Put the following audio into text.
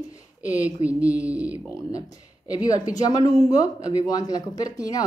E quindi, bon. E viva il pigiama lungo, avevo anche la copertina.